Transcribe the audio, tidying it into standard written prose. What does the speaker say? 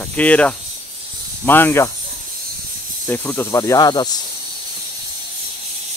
Jaqueira, manga, tem frutas variadas.